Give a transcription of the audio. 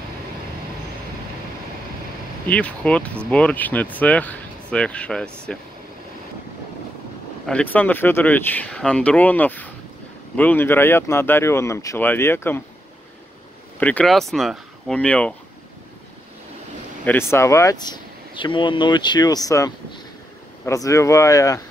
И вход в сборочный цех, цех шасси. Александр Федорович Андронов был невероятно одаренным человеком, прекрасно умел рисовать, чему он научился, развивая